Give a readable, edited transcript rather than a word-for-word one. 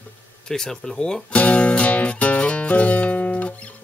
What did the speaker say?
Till exempel H.